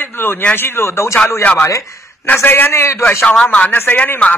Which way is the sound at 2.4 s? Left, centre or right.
Left.